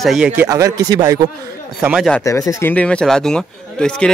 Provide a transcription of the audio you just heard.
सही है कि अगर किसी भाई को समझ आता है, वैसे स्क्रीन पे मैं चला दूंगा, तो इसके लिए।